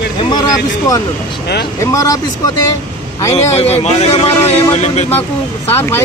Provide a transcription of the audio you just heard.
MR ఆఫీస్కు అన్నాడు. MR ఆఫీస్కి పోతే ఆయన ఏమంటుంది మాకు సార్.